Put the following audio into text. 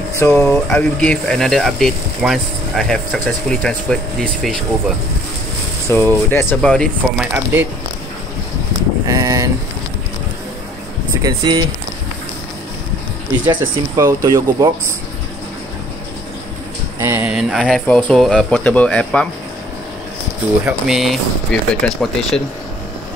So I will give another update once I have successfully transferred this fish over. So that's about it for my update. And as you can see, it's just a simple Toyogo box, and I have also a portable air pump to help me with the transportation.